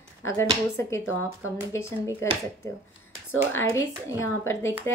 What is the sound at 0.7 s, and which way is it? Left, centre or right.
Speech, centre.